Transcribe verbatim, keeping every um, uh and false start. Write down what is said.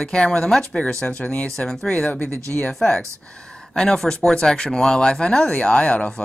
The camera with a much bigger sensor than the A seven three, that would be the G F X. I know for sports, action, wildlife, I know the eye autofocus.